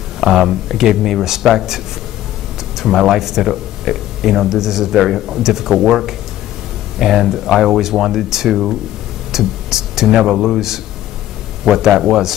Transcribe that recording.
It gave me respect through my life that, you know, this is very difficult work, and I always wanted to never lose what that was.